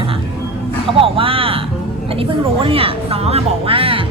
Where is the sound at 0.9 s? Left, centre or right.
Centre.